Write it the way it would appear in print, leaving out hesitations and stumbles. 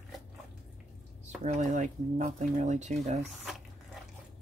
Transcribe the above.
It's really like nothing really to this.